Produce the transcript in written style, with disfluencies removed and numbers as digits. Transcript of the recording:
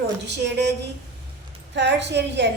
روزی شیڈ ہے جی۔ Third shade yellow.